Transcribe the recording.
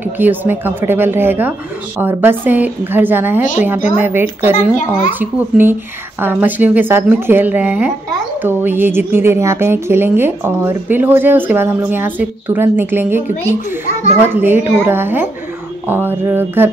क्योंकि उसमें कंफर्टेबल रहेगा। और बस से घर जाना है तो यहाँ पे मैं वेट कर रही हूँ और चीकू अपनी मछलियों के साथ में खेल रहे हैं। तो ये जितनी देर यहाँ पे हैं खेलेंगे और बिल हो जाए उसके बाद हम लोग यहाँ से तुरंत निकलेंगे क्योंकि बहुत लेट हो रहा है और घर।